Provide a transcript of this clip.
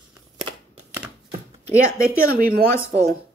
Yeah, they feeling remorseful.